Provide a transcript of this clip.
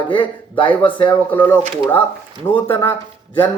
దైవ సేవకులలో కూడా నూతన జన్మ.